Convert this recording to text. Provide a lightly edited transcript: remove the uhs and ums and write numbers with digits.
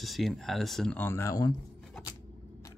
To see an Addison on that one.